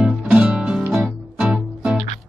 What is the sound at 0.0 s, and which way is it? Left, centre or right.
Music, centre.